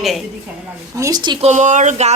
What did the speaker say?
মিষ্টি কোমর।